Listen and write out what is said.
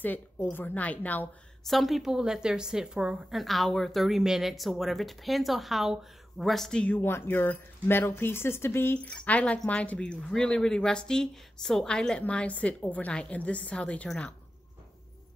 Sit overnight. Now, some people let theirs sit for an hour, 30 minutes or whatever. It depends on how rusty you want your metal pieces to be. I like mine to be really, really rusty, so I let mine sit overnight, and this is how they turn out.